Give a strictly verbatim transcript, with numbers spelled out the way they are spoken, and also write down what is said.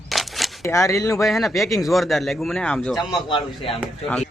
આ રીલનું ભાઈ હે ને પેકિંગ જોરદાર લાગ્યું મને, આમ જો. ચમક વાળું છે આમ.